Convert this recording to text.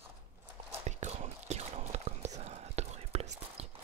Des grandes guirlandes comme ça, dorées plastique.